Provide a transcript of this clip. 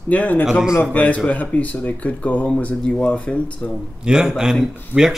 Yeah, and a couple of guys were happy, so they could go home with a Diois field. So yeah, and we